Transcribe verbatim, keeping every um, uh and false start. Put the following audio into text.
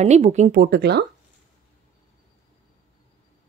பண்ணி புக்கிங் போட்டுக்கலாம்.